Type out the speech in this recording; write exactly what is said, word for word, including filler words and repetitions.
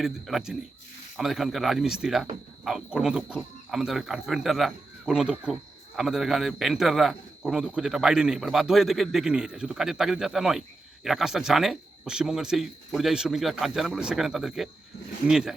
রাজ্যে নেই। আমাদের এখানকার রাজমিস্ত্রিরা কর্মদক্ষ, আমাদের কার্পেন্টাররা কর্মদক্ষ, আমাদের এখানে পেন্টাররা কর্মদক্ষ, যেটা বাইরে নেই। এবার বাধ্য হয়ে এদেরকে ডেকে নিয়ে যায়। শুধু কাজের তাগিদে তা নয়, এরা কাজটা জানে, পশ্চিমবঙ্গের সেই পরিযায়ী শ্রমিকরা কাজ জানে বলে সেখানে তাদেরকে নিয়ে যায়।